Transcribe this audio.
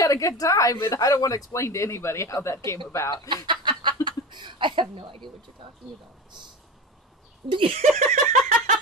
Had a good time, but I don't want to explain to anybody how that came about. I have no idea what you're talking about.